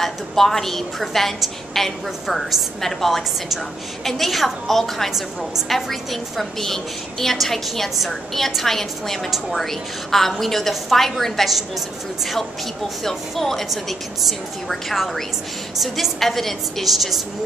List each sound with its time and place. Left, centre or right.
0.0 s a woman's voice: centre
13.0 s a woman's voice: centre
13.7 s a woman's voice: centre
15.8 s a woman's voice: centre